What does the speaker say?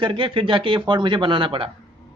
करके फिर जाके ये फॉन्ट मुझे बनाना पड़ा।